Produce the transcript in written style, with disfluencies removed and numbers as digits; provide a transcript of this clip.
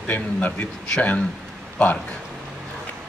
Tem narediti še en park.